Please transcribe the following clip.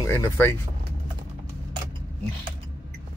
In the faith.